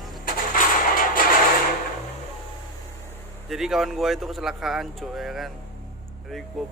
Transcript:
Jadi kawan gua itu kecelakaan, cuy, ya kan. Jadi gua